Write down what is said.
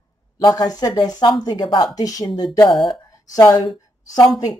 Like I said, there's something about dishing the dirt. So something